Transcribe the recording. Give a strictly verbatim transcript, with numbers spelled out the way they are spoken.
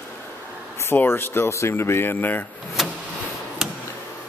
Floors still seem to be in there.